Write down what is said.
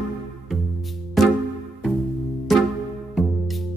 (no speech)